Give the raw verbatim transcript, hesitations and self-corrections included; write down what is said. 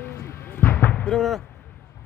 Mira, mira.